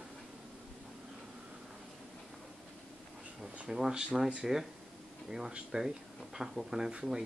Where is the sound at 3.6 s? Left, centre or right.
Centre.